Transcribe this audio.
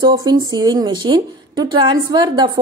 Off in sewing machine to transfer the